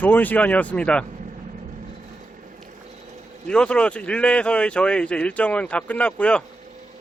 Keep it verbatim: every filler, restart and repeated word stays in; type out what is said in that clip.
좋은 시간이었습니다. 이것으로 일레에서의 저의 이제 일정은 다 끝났고요.